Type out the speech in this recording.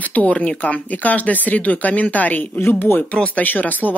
Вторником и каждой средой комментарий, любой, просто еще раз слово.